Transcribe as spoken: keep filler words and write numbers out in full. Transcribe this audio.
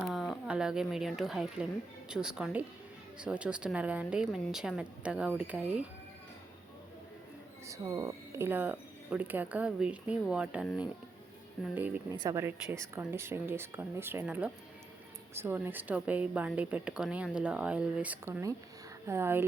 అలాగే medium to high flame చూసుకోండి. So చూస్తున్నారు కదండి, మంచిగా మెత్తగా ఉడికాయి. సో ఇలా ఉడికాక వీటిని వాటర్ని నుండి వీటిని సపరేట్ చేసుకోండి, స్ట్రెయిన్ చేసుకోండి స్ట్రైనర్లో. సో నెక్స్ట్ పోయి బాండీ పెట్టుకొని అందులో ఆయిల్ వేసుకొని ఆయిల్.